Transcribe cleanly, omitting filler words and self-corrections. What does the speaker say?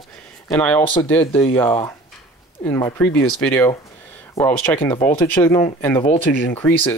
And I also did the in my previous video where I was checking the voltage signal, and the voltage increases.